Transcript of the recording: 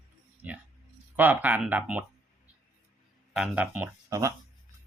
เนี่ย ก็ผ่านดับหมด ผ่านดับหมดแล้วเนาะ